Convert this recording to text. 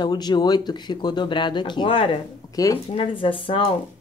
O de 8 que ficou dobrado aqui. Agora, ok? A finalização.